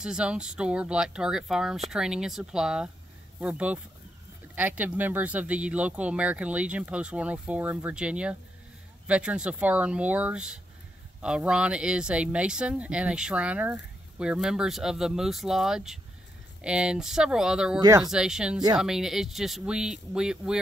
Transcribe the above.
His own store, Black Target Firearms Training and Supply. We're both active members of the local American Legion, Post 104 in Virginia. Veterans of Foreign Wars. Ron is a Mason and a Shriner. We are members of the Moose Lodge and several other organizations. Yeah. I mean, it's just we